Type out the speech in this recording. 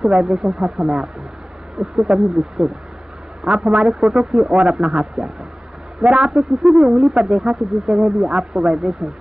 Vibration हर समय आते हैं, उसके कभी बुझते नहीं। आप हमारे फोटो की ओर अपना हाथ किया करें। अगर आपने किसी भी उंगली पर देखा कि जिस जगह भी आपको वाइब्रेशन।